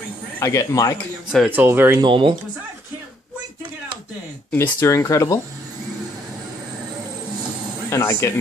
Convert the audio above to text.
I get Mike, so it's all very normal. Mr. Incredible. And I get